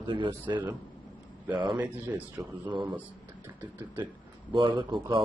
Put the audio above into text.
Da gösteririm. Devam edeceğiz. Çok uzun olmasın. Tık tık tık tık tık. Bu arada koku.